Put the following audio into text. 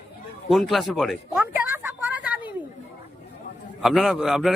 কোন ক্লাসে পড়ে? কোন ক্লাসে পড়ে জানিনি। আপনারা।